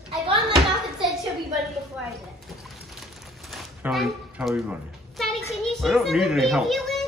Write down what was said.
I got in my mouth and said Chubby Bunny before I did. Chubby Bunny. Daddy, can you share some I don't need any help.